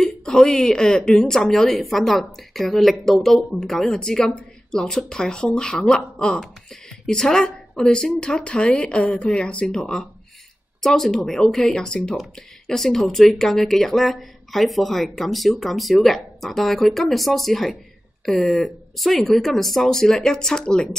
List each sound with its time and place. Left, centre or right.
0.0 s a woman's voice: centre